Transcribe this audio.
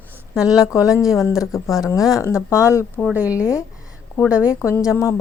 நல்லா குழஞ்சி வந்திருக்கு பாருங்கள். அந்த பால் போடையிலே கூடவே கொஞ்சமாக.